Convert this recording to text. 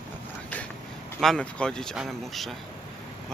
Tak. Mamy wchodzić, ale muszę.